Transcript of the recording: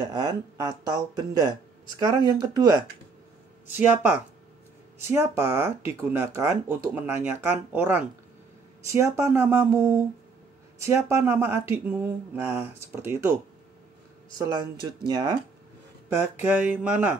Atau benda. Sekarang yang kedua, siapa? Siapa digunakan untuk menanyakan orang. Siapa namamu? Siapa nama adikmu? Nah, seperti itu. Selanjutnya, bagaimana?